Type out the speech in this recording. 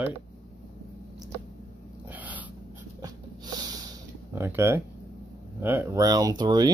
Okay. All right, round three.